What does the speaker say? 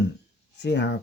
สิงหา